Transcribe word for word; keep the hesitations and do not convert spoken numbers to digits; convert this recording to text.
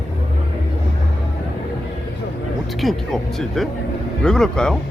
어떻게 인기가 없지 이게? 왜 그럴까요?